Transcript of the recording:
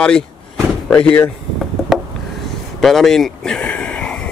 Body right here. But I mean,